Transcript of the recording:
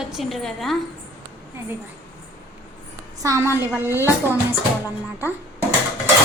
వచ్చిండ్రు కదా, ఇదిగో సామాన్లు ఇవల్ల తోమేసుకోవాలన్నమాట.